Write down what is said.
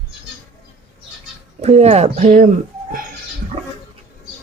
เพื่อเพิ่ม